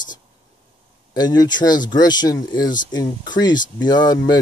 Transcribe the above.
And your transgression is increased beyond measure.